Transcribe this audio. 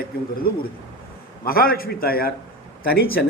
கிடைக்குங்கிறது உறுதி. மகாலட்சுமி தாயார் தனி சன்னதி.